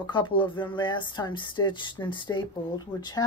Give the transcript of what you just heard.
A couple of them last time stitched and stapled, which